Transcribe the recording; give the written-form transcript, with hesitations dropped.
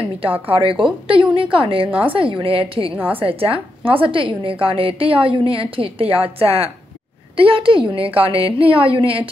မီတာခတွေကို1ယူနစ်ကနေ50ယူနစ်အထိ50ကျပ်51ယူနစ်ကနေ100ယူနစ်အထိ100ကျပ်101ယူနစ်ကနေ200ယူနစ်အ